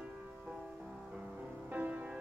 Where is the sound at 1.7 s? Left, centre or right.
Right.